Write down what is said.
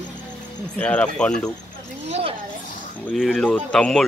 యారా పండు, వీళ్ళు తమ్ముళ్ళు.